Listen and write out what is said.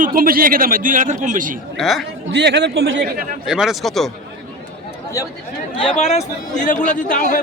কম বেশি একই দাম ভাই, 2000 কম বেশি। হ্যাঁ। 2000-1000 কম বেশি একই দাম। এভারেজ কত? এবারে এগুলো যদি দাম হয়।